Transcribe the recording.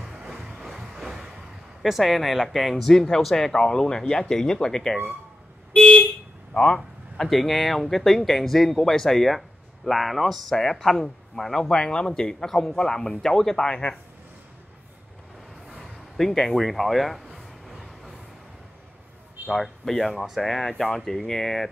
Cái xe này là càng zin theo xe còn luôn nè, giá trị nhất là cái càng. Đó, anh chị nghe không? Cái tiếng kèn zin của Basic á là nó sẽ thanh mà nó vang lắm anh chị, nó không có làm mình chối cái tai ha. Tiếng kèn huyền thoại đó. Rồi bây giờ Ngọt sẽ cho anh chị nghe.